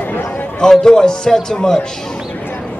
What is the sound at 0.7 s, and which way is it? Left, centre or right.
A man's voice, centre.